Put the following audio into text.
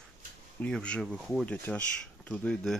І вже виходять аж туди, де.